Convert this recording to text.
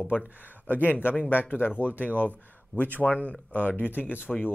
But again, coming back to that whole thing of which one do you think is for you?